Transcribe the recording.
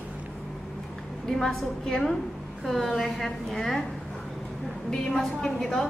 Dimasukin ke lehernya, dimasukin gitu.